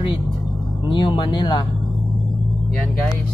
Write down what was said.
Street, New Manila. Yan guys.